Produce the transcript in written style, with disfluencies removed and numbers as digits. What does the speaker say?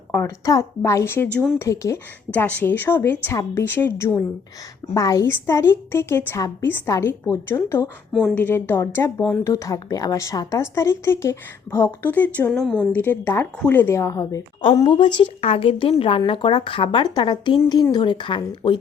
অর্থাৎ 22শে জুন থেকে, যা শেষ হবে 26শে জুন। 22 তারিখ থেকে 26 তারিখ পর্যন্ত মন্দিরের দরজা বন্ধ থাকবে। আবার 27 তারিখ থেকে ভক্তদের জন্য মন্দিরের দ্বার খুলে দেওয়া হবে। অম্বুবাচীর আগের দিন রান্না করা খাবার তারা 3 দিন ধরে খান। ওই